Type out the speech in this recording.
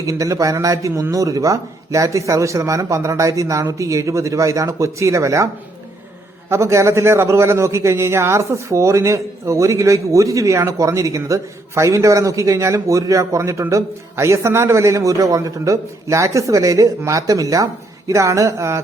ക്വിന്റലിന് 18,300 രൂപ. ലാറ്റക്സ് 60% 12,470 രൂപ. ഇതാണ് കൊച്ചിയിലെ വില. അപ്പം കേരളത്തിലെ റബ്ബർ വില നോക്കിക്കഴിഞ്ഞ് കഴിഞ്ഞാൽ RSS 4-ന് ഒരു കിലോയ്ക്ക് 1 രൂപയാണ് കുറഞ്ഞിരിക്കുന്നത്. 5-ന്റെ വില നോക്കിക്കഴിഞ്ഞാലും 1 രൂപ കുറഞ്ഞിട്ടുണ്ട്. ISNRന്റെ വിലയിലും 1 രൂപ കുറഞ്ഞിട്ടുണ്ട്. ലാറ്റക്സ് വിലയിൽ മാറ്റമില്ല. ഇതാണ്.